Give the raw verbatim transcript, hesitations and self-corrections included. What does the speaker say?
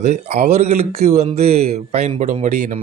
அவர்களுக்கு வந்து பயன்படும்படி நம்ம.